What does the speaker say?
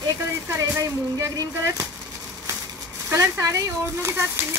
एक कलर इसका रहेगा ये मूंगिया green colour. Colour सारे ही ओढ़नों के साथ।